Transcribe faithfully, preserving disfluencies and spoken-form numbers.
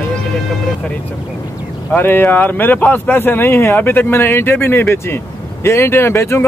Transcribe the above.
के लिए कपड़े खरीद सकूँ। अरे यार मेरे पास पैसे नहीं है, अभी तक मैंने ईंटें भी नहीं बेची, ये ईंटें मैं बेचूंगा।